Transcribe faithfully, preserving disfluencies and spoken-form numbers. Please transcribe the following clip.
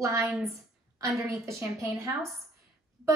Lines underneath the Champagne House.